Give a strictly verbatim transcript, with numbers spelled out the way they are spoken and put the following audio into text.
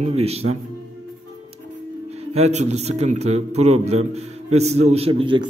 Bir işlem. Her türlü sıkıntı, problem ve size oluşabilecek